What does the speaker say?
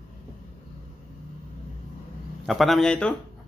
Apa namanya itu?